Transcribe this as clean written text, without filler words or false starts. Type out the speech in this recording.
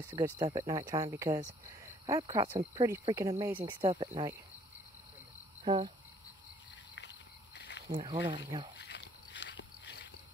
The good stuff at nighttime, because I've caught some pretty freaking amazing stuff at night. Huh? Hold on, y'all.